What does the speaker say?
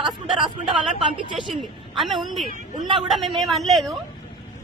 రాసుకుంటా రాసుకుంటా వాళ్ళని పంపించేసింది. ఆమె ఉంది, ఉన్నా కూడా మేము ఏం అనలేదు.